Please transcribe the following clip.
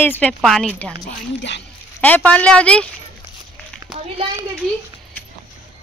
इसमें पानी डालने। पानी डाल। है पानी ले आओ जी। अभी लाएंगे जी।